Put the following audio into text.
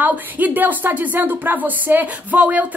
E Deus está dizendo para você: vou eu